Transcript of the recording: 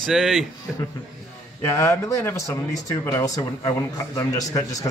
See. Yeah, admittedly I never summoned these two, but I also wouldn't cut them just because.